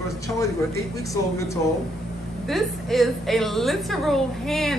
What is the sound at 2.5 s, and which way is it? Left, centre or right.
A woman's voice, centre.